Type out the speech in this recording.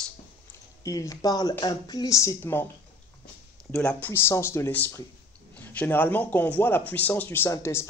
Il parle implicitement de la puissance de l'Esprit. Généralement, quand on voit la puissance du Saint-Esprit,